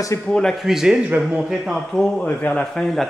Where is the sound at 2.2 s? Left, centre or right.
Centre.